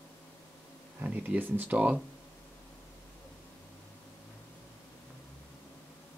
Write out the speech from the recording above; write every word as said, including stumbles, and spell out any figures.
and hit yes install.